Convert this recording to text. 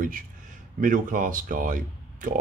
Middle class guy, got